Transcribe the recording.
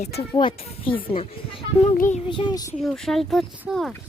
To łatwizna. Mogli wziąć nóż albo coś.